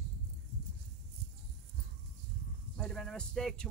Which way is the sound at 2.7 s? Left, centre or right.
Centre.